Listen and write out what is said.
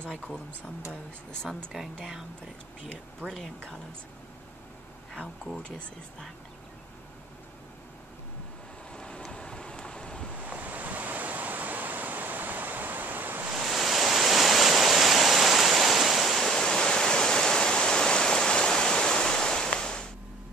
As I call them, sunbows. The sun's going down, but it's brilliant colours. How gorgeous is that?